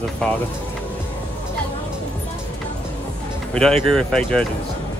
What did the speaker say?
Father. We don't agree with fake jerseys.